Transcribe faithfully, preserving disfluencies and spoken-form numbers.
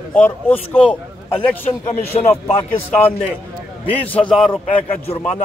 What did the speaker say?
और उसको election commission of Pakistan ने बीस हजार रुपए का जुर्माना।